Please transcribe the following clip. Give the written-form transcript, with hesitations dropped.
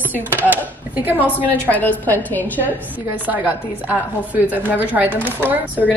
Soup up. I think I'm also going to try those plantain chips. You guys saw I got these at Whole Foods. I've never tried them before. So we're going